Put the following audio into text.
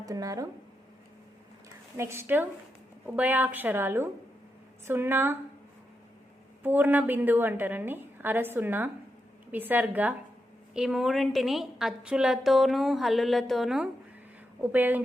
వాడుతున్నారు. నెక్స్ట్ ఉభయాక్షరాలు సున్నా, పూర్ణ బిందువు అంటారండి, అర సున్నా, విసర్గ. ఈ మూడింటిని అచ్చులతోనూ హల్లులతోనూ ఉపయోగించ.